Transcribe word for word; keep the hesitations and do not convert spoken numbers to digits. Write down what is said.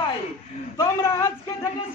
তোমরা আজকে থেকে।